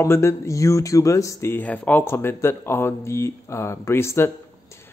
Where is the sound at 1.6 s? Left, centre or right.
Left.